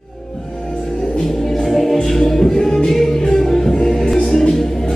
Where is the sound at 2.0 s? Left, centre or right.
Centre.